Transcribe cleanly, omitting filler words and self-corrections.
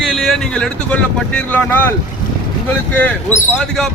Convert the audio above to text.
நீங்கள் எடுத்துக்கொள்ளப்பட்டீர்களானால் உங்களுக்கு ஒரு பாதுகாப்பு.